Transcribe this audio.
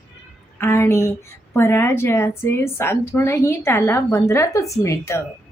आणि पराजयाचे सांत्वनही त्याला बंदरातच मिळतं.